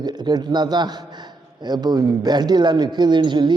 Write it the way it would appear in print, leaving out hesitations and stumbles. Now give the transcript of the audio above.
கட்டினா தான் இப்போ பேட்டரியெல்லாம் நிற்குதுன்னு சொல்லி.